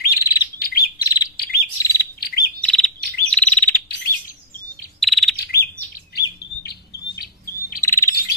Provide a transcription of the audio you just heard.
(no speech)